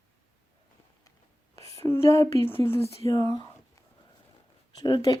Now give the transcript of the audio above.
Sünger bildiğiniz ya. Şöyle.